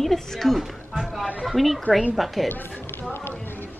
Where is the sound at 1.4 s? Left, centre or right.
Centre.